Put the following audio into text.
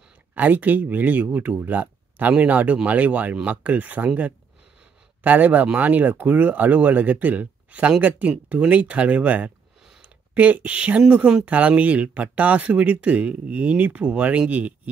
அறிக்கை வெளியிட்டுள்ளார். தமிழ்நாடு மலைவாழ் மக்கள் சங்க தலைவர் மாநில குழு அலுவலகத்தில் சங்கத்தின் துணைத் தலைவர் பே. சண்முகம் தலைமையில் பட்டாசு வெடித்து இனிப்பு வழங்கி.